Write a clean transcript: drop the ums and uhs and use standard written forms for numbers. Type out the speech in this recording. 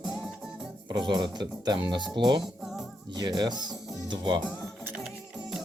Прозоре темне скло ЄС 2.